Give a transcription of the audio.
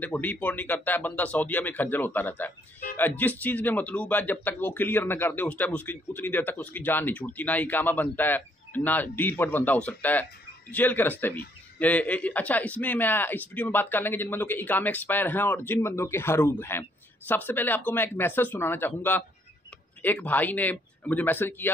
को डीपोर्ट नहीं करता है, बंदा सऊदीया में खज्जल होता रहता है। जिस चीज़ में मतलूब है जब तक वो क्लियर न कर दे उस टाइम उसकी उतनी देर तक उसकी जान नहीं छूटती, ना इकामा बनता है ना डीपोर्ट बंदा हो सकता है, जेल के रास्ते भी। अच्छा, इसमें मैं इस वीडियो में बात कर लेंगे जिन बंदों के इकामे एक्सपायर हैं और जिन बंदों के हरूब हैं। सबसे पहले आपको मैं एक मैसेज सुनाना चाहूँगा। एक भाई ने मुझे मैसेज किया।